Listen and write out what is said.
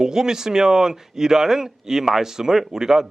조금 있으면 이라는 이 말씀을 우리가.